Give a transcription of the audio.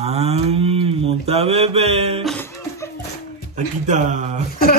Monta bebé. Aquí está.